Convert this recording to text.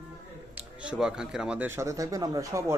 শুভাকাঙ্ক্ষীরা আমাদের সাথে থাকবেন। আমরা সব।